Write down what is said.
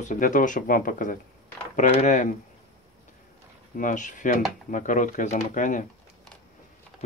Для того, чтобы вам показать. Проверяем наш фен на короткое замыкание.